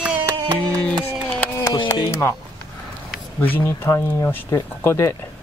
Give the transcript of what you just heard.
そして今無事に退院をして、ここで。